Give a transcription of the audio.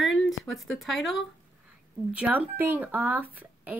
What's the title? Jumping Off a